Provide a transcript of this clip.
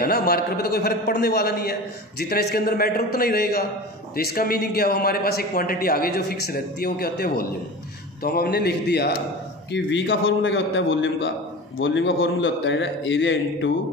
ना, मार्कर पे तो कोई फर्क पड़ने वाला नहीं है, जितना इसके अंदर मैटर उतना ही रहेगा। तो इसका मीनिंग क्या हुआ, हमारे पास एक क्वांटिटी आगे जो फिक्स रहती है वो क्या होती है, वॉल्यूम। तो हमने लिख दिया कि V का फॉर्मूला क्या होता है, वॉल्यूम का। वॉल्यूम का फॉर्मूला होता है एरिया इंटू।